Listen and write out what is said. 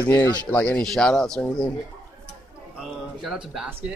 Any shout outs or anything? Shout out to Basket.